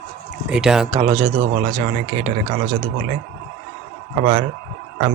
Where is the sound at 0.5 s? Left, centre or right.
Centre.